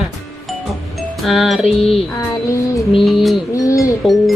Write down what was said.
อารี อารี มี มี ปู